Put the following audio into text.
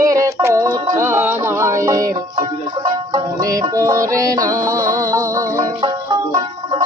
কথা মায়ের মনে পড়ে না।